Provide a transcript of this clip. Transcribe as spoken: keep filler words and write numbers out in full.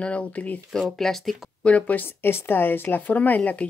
No utilizo plástico. Bueno, pues esta es la forma en la que